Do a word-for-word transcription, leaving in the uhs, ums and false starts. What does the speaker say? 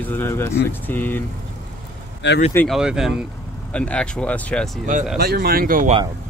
Is an S sixteen. Everything other than an actual S chassis. Let, let your mind go wild.